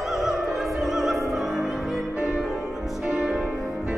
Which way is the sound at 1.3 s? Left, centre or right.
Centre.